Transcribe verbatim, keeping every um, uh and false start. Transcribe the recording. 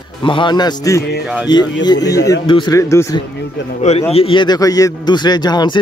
महान हस्ती, ये ये, ये, ये दूसरे दूसरे और ये ये देखो, ये दूसरे जहान से।